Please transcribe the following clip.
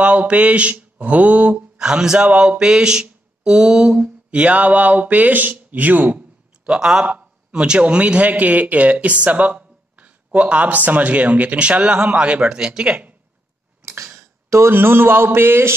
वाव पेश हु, हमज़ा वाव पेश ऊ, या वाव पेश यू. तो आप, मुझे उम्मीद है कि इस सबक को आप समझ गए होंगे। तो इंशाअल्लाह हम आगे बढ़ते हैं, ठीक है। तो नून वाव पेश।